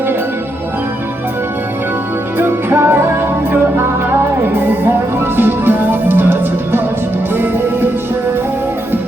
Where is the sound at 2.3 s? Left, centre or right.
Right.